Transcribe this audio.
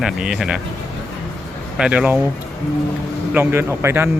นาดนี้เห็นนะ ไปเดี๋ยวเรา ลองเดินออกไปด้าน